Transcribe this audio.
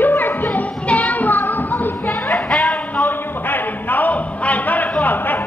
You were good, Stan Ronald Better. Hell no, you had him. No, I gotta go out. That's